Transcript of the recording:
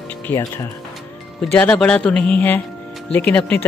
किया था। कुछ ज़्यादा बड़ा तो नहीं है, लेकिन अपनी।